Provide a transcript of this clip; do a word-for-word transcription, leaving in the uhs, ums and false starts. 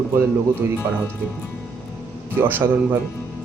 ফুটবলের লোগো তৈরি করা হয়েছে, দেখুন কি অসাধারণভাবে।